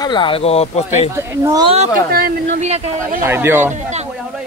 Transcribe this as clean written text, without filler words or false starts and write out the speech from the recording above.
Habla algo, poste. No, que está, no mira que... Ay, Dios.